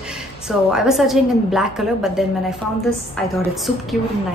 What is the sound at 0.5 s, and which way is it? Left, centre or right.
A woman's voice, centre.